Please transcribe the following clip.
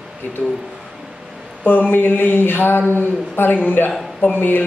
Gitu. Pemilihan paling enggak pemilihan.